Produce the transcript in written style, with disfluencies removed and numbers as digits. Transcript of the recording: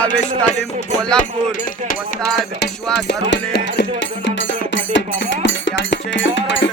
आवेश तालीम कोल्हापूर, वस्ताद विश्वास हरुगले यांचे.